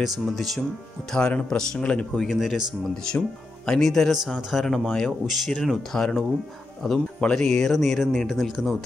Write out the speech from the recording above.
സംബന്ധിച്ചും ഉദ്ധാരണ പ്രശ്നങ്ങൾ അനുഭവിക്കുന്നവരെ സംബന്ധിച്ചും അനിതര സാധാരണമായ ഉശിരൻ ഉദ്ധാരണവും അതും വളരെയേറെ നേരം നീണ്ടു നിൽക്കുന്ന.